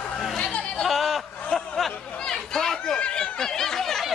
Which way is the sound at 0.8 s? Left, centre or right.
Centre.